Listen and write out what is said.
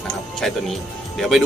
นะครับ ใช้ตัวนี้ เดี๋ยวไปดู